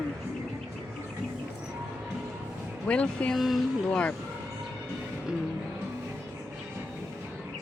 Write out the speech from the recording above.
Welfin Dwarf.